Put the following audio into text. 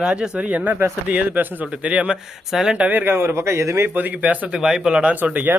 ராஜேஸ்வரி என்ன பேசுறது ஏது பேசுன்னு சொல்லிட்டு தெரியாம சைலண்டாவே இருக்காங்க. ஒரு பக்கம் எதுவுமே இப்போதைக்கு பேசுறதுக்கு வாய்ப்பு இல்லடான்னு சொல்லிட்டு.